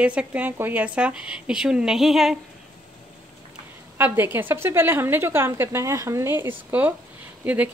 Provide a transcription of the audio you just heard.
सकते हैं, कोई ऐसा इशू नहीं है। अब देखें, सबसे पहले हमने जो काम करना है, हमने इसको ये देखें।